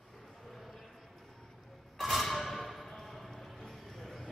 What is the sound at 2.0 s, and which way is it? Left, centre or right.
Music, centre.